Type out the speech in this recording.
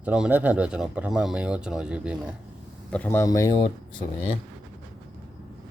ကျွန်တော်မနက်ဖြန်အတွက်ကျွန်တော်ပထမ main ကိုကျွန်တော်ရွေးပေးမယ်ပထမ main ကိုဆိုရင်။